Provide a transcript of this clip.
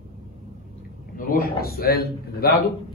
نروح للسؤال اللي بعده.